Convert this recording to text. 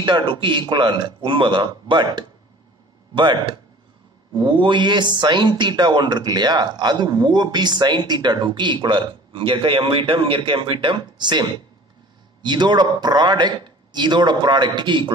டூக்கு ஈக்குவலா இல்லை, உண்மைதான். But OA sine theta 1 இருக்கு இல்லையா, அது OP sine theta 2க்கு ஈக்குவலா இருக்கு. இங்க இருக்க எம்வி டேர்ம், இங்க இருக்க MV term same. இதோட ப்ராடக்ட் இதோட ப்ராடக்ட்டுக்கு ஈக்குவல்.